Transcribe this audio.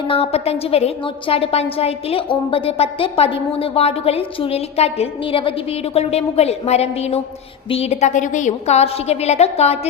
45 വരെ നൊച്ചാട് പഞ്ചായത്തിലെ 9, 10, 13 വാർഡുകളിൽ ചുഴലിക്കാറ്റിൽ നിരവധി വീടുകളുടെ മുകളിൽ മരം വീണു. വീട് തകരുകയും കാർഷിക വിളകൾ കാറ്റിൽ